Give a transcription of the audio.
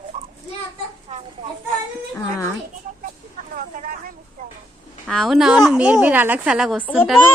అవునవును, మీరు అలాగ అలాగ వస్తుంటారు.